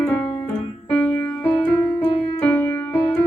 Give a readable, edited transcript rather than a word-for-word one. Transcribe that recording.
(no speech)